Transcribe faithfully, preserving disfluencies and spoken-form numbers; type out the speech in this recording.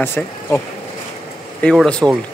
আছে। ও, এই গরুটা সোল্ড।